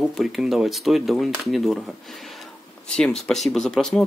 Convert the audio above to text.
Порекомендовать. Стоит довольно-таки недорого. Всем спасибо за просмотр.